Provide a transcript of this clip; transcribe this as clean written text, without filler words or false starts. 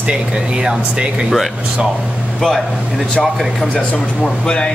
Steak, an 8-ounce steak, I use that much salt. But in the chocolate, it comes out so much more. But I